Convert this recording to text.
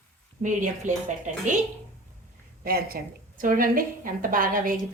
Medium flame పెట్టండి, వేయించండి. చూడండి ఎంత బాగా వేగి.